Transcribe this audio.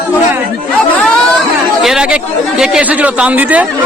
এর আগে কে কে এসেছিল ত্রাণ দিতে?